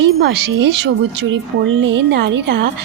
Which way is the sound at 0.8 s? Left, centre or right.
Right.